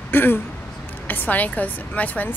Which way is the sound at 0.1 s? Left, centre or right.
Left.